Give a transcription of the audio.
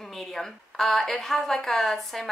Medium. It has like a